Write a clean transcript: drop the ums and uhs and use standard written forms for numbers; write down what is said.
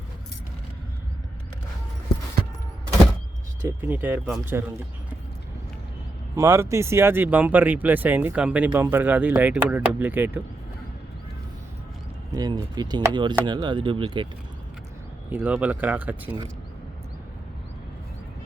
Stepney tyre puncture ఉంది. Maruti Ciaz, ఈ bumper replace అయింది. కంపెనీ బంపర్ కాదు. ఈ లైట్ కూడా డూప్లికేట్. ఏంది ఫిట్టింగ్? ఇది ఒరిజినల్, అది డూప్లికేట్. ఈ లోపల క్రాక్ వచ్చింది.